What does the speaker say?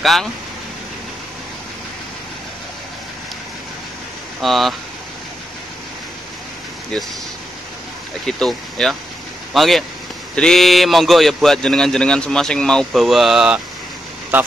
Belakang. Yes, kayak gitu ya. Monggo. Jadi monggo ya buat jenengan-jenengan semua sing mau bawa.